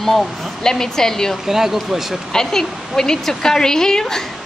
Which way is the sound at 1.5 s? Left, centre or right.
Centre.